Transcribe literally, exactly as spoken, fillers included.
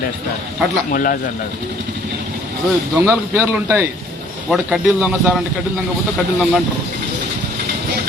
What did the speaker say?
అట్లా. ముల్లాజ్ అన్నాడు. ఇప్పుడు దొంగలకు పేర్లు ఉంటాయి. వాడు కడ్డీలు దొంగ సార్ అంటే కడ్డీలు దొంగ పోతే కడ్డీలు దొంగ అంటారు.